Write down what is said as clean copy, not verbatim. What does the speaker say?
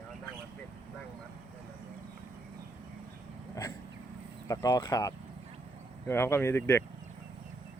นั่งมัดเป็ดนั่งมัดนั่นนะ ตะกร้อขาด นะครับก็มีเด็ก